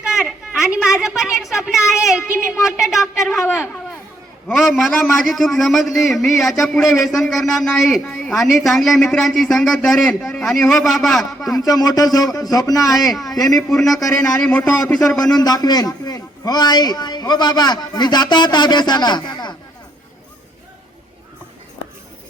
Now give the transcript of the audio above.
कर. आणि माझं पण एक स्वप्न आहे की मी मोठं डॉक्टर व्हावं. हो, मला माझी चूक समजली. मी याच्या पुढे व्यसन करणार नाही आणि चांगल्या मित्रांची संगत धरेल. आणि हो बाबा, तुमचं मोठं स्वप्न आहे ते मी पूर्ण करेन आणि मोठं ऑफिसर बनून दाखवेन. हो आई, हो बाबा, मी जातो आता अभ्यासाला.